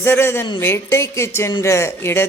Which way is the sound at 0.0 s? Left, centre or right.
Centre.